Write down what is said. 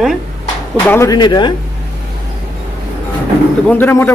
হ্যাঁ, খুব ভালো টিন এটা। তো বন্ধুরা মোটামুটি।